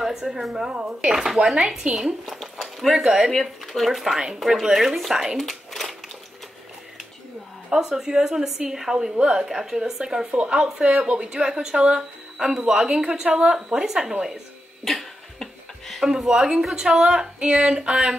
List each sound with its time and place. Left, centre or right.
0.0 s a woman's voice: centre
2.2 s speech: centre
5.4 s a sound: centre
7.7 s a woman's voice: centre
15.3 s a sound: centre
16.0 s speech: centre